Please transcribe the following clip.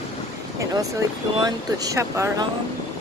And also if you want to shop around,